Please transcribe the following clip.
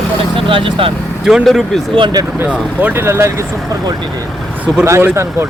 Production Rajasthan. 200 rupees. 200 rupees. Quality நல்லா இருக்கு, super quality இது. Super quality. Rajasthan quality.